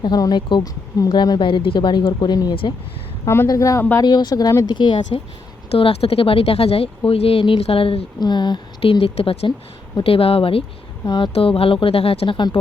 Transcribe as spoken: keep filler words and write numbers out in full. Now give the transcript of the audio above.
এখন অনেক খুব গ্রামের বাইরের দিকে বাড়িঘর করে নিয়েছে। আমাদের গ্রাম বাড়ি অবশ্য গ্রামের দিকেই আছে। তো রাস্তা থেকে বাড়ি দেখা যায়। ওই যে নীল কালারের টিন দেখতে পাচ্ছেন, ওটাই বাবা বাড়ি। তো ভালো করে দেখা যাচ্ছে না, কারণ।